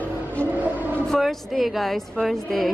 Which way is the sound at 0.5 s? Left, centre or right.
Right.